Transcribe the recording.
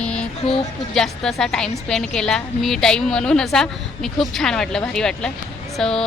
खूप जास्त असा टाईम स्पेंड केला, मी टाईम म्हणून असा, आणि खूप छान वाटलं, भारी वाटलं. सो.